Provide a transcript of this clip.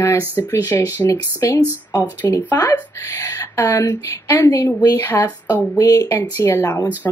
Depreciation expense of 25. And then we have a wear and tear allowance from